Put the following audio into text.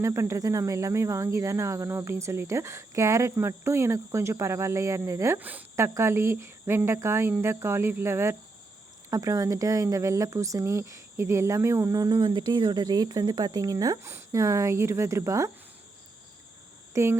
என்ன பண்ணுறது, நம்ம எல்லாமே வாங்கி தானே ஆகணும் அப்படின்னு சொல்லிட்டு கேரட் மட்டும் எனக்கு கொஞ்சம் பரவாயில்லையா இருந்தது. தக்காளி, வெண்டைக்காய், இந்த காலிஃப்ளவர், அப்புறம் வந்துட்டு இந்த வெள்ளை பூசணி, இது எல்லாமே ஒன்று ஒன்று வந்துட்டு இதோட ரேட் வந்து பார்த்திங்கன்னா 20 ரூபா. தேங்காய்.